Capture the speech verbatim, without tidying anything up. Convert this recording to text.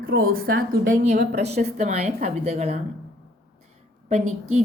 റോസ തുടങ്ങിയവ പ്രശസ്തമായ കവിതകളാണ്. അപ്പം നിക്കി.